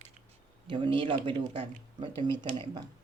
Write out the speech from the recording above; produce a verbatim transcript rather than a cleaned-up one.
เดี๋ยววันนี้เราไปดูกันว่าจะมีตัวไหนบ้าง